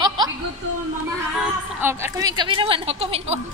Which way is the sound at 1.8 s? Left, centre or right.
Centre.